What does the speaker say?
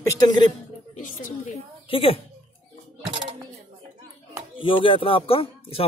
Piston grip, ठीक है। ये हो गया इतना आपका।